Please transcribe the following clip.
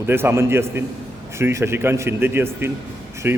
उदय सामंतजी असतील, श्री शशिकांत शिंदेजी असतील, श्री.